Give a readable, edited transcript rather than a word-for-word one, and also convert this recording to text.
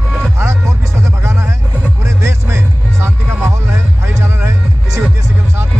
भारत और विश्व से भगाना है। पूरे देश में शांति का माहौल रहे, भाईचारा रहे, इसी उद्देश्य के साथ में।